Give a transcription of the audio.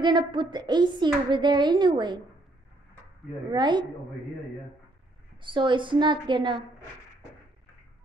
Gonna put the AC over there anyway. Yeah. Right? Over here, yeah. So it's not gonna.